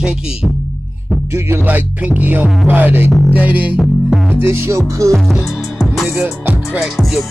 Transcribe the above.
Pinky. Do you like Pinky on Friday? Daddy, is this your cousin? Nigga, I crack your